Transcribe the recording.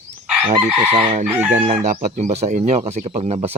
Dito sa liigan lang dapat yung basain nyo kasi kapag nabasa